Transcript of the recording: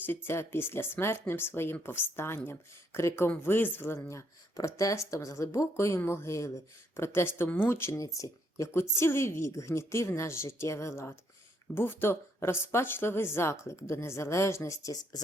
Після смертним своїм повстанням, криком визволення, протестом з глибокої могили, протестом мучениці, яку цілий вік гнітив наш життєвий лад. Був то розпачливий заклик до незалежності.